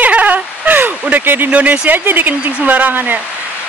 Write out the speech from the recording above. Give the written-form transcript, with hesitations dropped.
Udah kayak di Indonesia aja dikencing sembarangan ya.